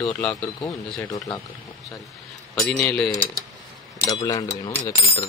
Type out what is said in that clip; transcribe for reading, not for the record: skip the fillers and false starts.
ஒரு லாக் இருக்கும், இந்த சைடு ஒரு லாக் இருக்கும். Sorry, 17 double hand வேணும் இதை கழட்டுறது.